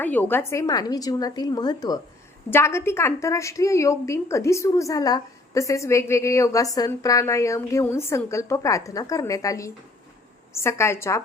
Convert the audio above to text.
योगाचे मानवी जीवनातील महत्त्व, जागतिक आंतरराष्ट्रीय योग दिन कधी सुरू झाला, तसेच वेगवेगळे योगासन, प्राणायाम घेऊन संकल्प प्रार्थना करण्यात आली. सकाळच्या.